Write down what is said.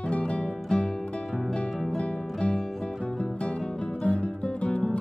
(no speech)